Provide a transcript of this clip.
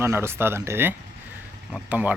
నడుస్తుంది అంటే ఇది మొత్తం.